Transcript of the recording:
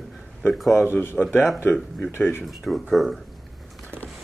that causes adaptive mutations to occur.